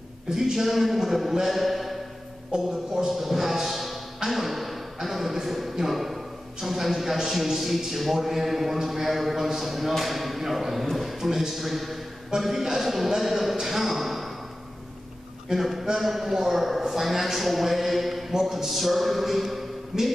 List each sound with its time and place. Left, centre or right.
0.3 s a man's voice: centre
2.5 s speech: right
3.1 s speech: centre
10.9 s a sound: centre
11.2 s speech: centre
15.4 s a man's voice: centre